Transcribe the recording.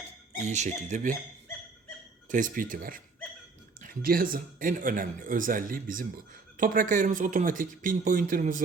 iyi şekilde bir tespiti var. Cihazın en önemli özelliği bizim bu. Toprak ayarımız otomatik, pinpointer'ımız.